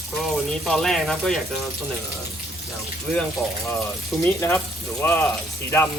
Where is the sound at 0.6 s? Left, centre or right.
Centre.